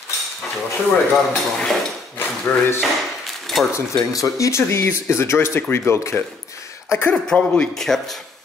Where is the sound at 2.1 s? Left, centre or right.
Left.